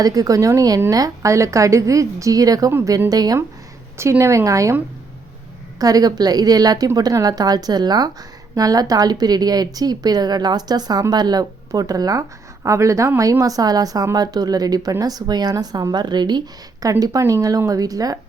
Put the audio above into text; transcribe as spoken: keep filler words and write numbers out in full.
அதுக்கு கொஞ்சோண்டு எண்ணெய், அதில் கடுகு, ஜீரகம், வெந்தயம், சின்ன வெங்காயம், கருவேப்பிலை இது எல்லாத்தையும் போட்டு நல்லா தாளிச்சிடலாம். நல்லா தாளிப்பு ரெடி ஆயிடுச்சு. இப்போ இதை லாஸ்ட்டாக சாம்பாரில் போட்டுடலாம். அவ்வளோதான், மை மசாலா சாம்பார் தூளில் ரெடி பண்ண சுவையான சாம்பார் ரெடி. கண்டிப்பாக நீங்களும் உங்கள் வீட்டில்.